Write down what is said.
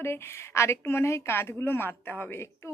আর একটু মনে হয় কাঁধগুলো মারতে হবে একটু।